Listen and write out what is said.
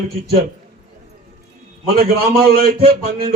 ఇచ్చారు. మన గ్రామాల్లో అయితే 12.